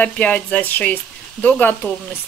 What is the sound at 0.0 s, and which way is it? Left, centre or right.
Speech, centre.